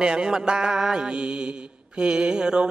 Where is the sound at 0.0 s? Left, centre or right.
Right.